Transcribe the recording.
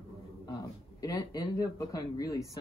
It ended up becoming really